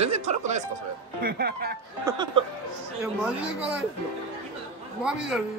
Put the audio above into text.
全然辛くないですかそれ。いやマジで辛いですよ。涙。